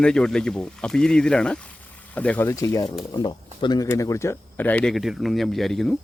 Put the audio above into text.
ചുവട്ടിലേക്ക് പോകും. അപ്പോൾ ഈ രീതിയിലാണ് അദ്ദേഹം അത് ചെയ്യാറുള്ളത്. ഉണ്ടോ? അപ്പോൾ നിങ്ങൾക്ക് ഇതിനെക്കുറിച്ച് ഒരു ഐഡിയ കിട്ടിയിട്ടുണ്ടെന്ന് ഞാൻ വിചാരിക്കുന്നു.